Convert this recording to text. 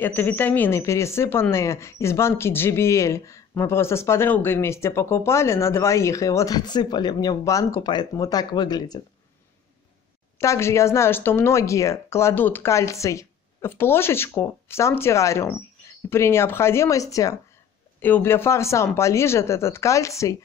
Это витамины, пересыпанные из банки JBL. Мы просто с подругой вместе покупали на двоих, и вот отсыпали мне в банку, поэтому так выглядит. Также я знаю, что многие кладут кальций в плошечку, в сам террариум. И при необходимости эублефар сам полижет этот кальций.